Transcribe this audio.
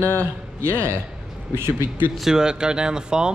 Yeah, we should be good to go down the farm.